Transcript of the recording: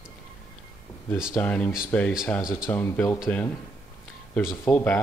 This dining space has its own built-in. There's a full bath.